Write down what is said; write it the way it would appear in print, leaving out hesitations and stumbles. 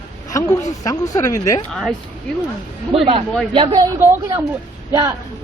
한국 사람인데? 아이씨, 이거 먹어봐. 뭐가 있어? 야, 그냥 이거 그냥 뭐, 야.